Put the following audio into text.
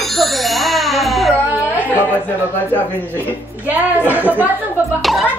Babaran! Babad na babad, sabi ni Jay. Yes, babad ng babad.